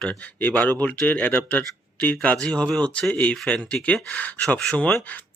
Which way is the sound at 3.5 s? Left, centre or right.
Left.